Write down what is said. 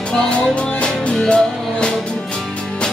Falling in love with you.